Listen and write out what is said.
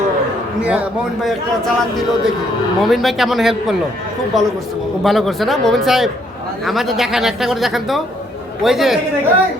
নিয়ে মমিন ভাই একটা চালান দিল, দেখি। মমিন ভাই কেমন হেল্প করলো? খুব ভালো করছে। খুব ভালো করছে না মমিন সাহেব? আমাদের দেখান, একটা করে দেখান তো। ওই যে। এই।